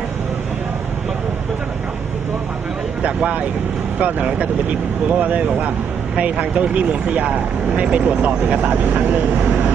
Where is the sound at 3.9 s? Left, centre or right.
Right.